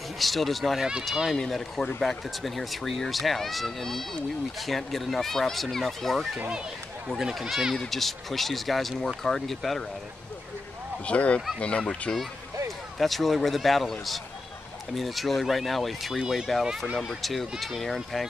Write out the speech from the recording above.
He still does not have the timing that a quarterback that's been here 3 years has, and we can't get enough reps and enough work, and we're going to continue to just push these guys and work hard and get better at it. Is there the number 2? That's really where the battle is. I mean, it's really right now a three-way battle for number 2 between Aaron Pank,